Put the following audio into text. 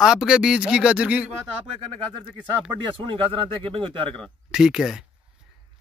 आपके बीज की गाजर की बात आपके कहने गाजर की साफ बढ़िया सोहनी गाजर आते कि तैयार करा। ठीक है।